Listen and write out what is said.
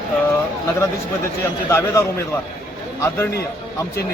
नगराध्यक्षपदाचे आमचे दावेदार उमेदवार आदरणीय आमचे.